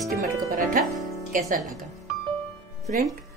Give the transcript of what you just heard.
मटर का पराठा कैसा लगा। फ्रेंड।